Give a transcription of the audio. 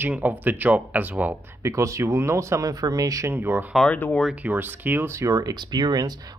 Of the job as well, because you will know some information, your hard work, your skills, your experience.